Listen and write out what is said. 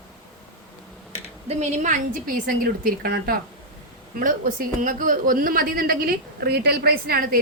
ഇത് മിനിമം 5 പീസെങ്കിലും എടുത്തിരിക്കണം കേട്ടോ. നമ്മൾ നിങ്ങൾക്ക് ഒന്ന് മതി എന്നുണ്ടെങ്കിൽ റീറ്റെയിൽ പ്രൈസിനാണ്.